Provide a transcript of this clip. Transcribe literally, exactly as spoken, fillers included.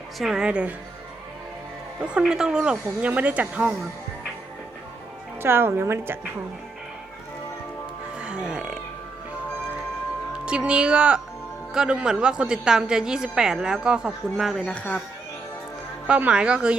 ใช่ไหมเดทุกคนไม่ต้องรู้หรอกผมยังไม่ได้จัดห้องครับใช่ผมยังไม่ได้จัดห้องเฮ้ยคลิปนี้ก็ก็ดูเหมือนว่าคนติดตามจะ ยี่สิบแปด แล้วก็ขอบคุณมากเลยนะครับ เป้าหมายก็คือ